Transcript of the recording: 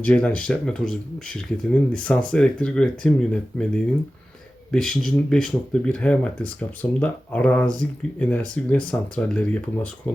Ceylan İşletme Turizm Şirketi'nin lisanslı elektrik üretim yönetmeliğinin 5. 5.1 H maddesi kapsamında arazi enerjisi güneş santralleri yapılması.